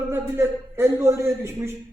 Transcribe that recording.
Bilet 50 euroya düşmüş.